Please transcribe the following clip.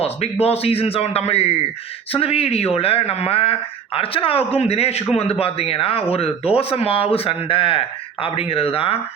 Bigg Boss season 7 Tamil. So இந்த வீடியோவில் நம்ம அர்ச்சனாவுக்கும் தினேஷுக்கும் வந்து பார்த்தீங்கன்னா ஒரு தோசை மாவு சண்டை அப்படிங்கிறது தான்.